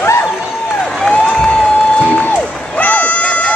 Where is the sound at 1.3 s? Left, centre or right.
Centre.